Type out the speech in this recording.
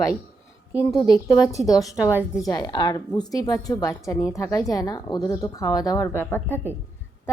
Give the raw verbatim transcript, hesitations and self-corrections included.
পাই, কিন্তু দেখতে পাচ্ছি দশটা বাজতে যায়, আর বুঝতেই পারছো বাচ্চা নিয়ে থাকাই যায় না, ওদেরও তো খাওয়া দাওয়ার ব্যাপার থাকে।